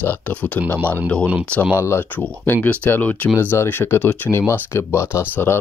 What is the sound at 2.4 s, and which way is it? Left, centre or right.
Speech, left.